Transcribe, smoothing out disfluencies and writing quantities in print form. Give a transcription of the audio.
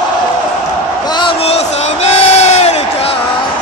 ¡Vamos, América!